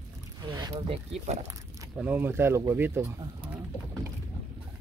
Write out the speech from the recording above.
Voy a agarrar de aquí para no mezclar los huevitos. Ajá.